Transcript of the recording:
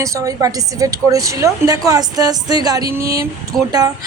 সবাই পার্টিসিপেট করেছিল। দেখো আস্তে আস্তে গাড়ি নিয়ে গোটা।